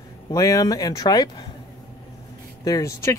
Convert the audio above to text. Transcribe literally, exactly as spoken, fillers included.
Lamb and tripe. There's chicken.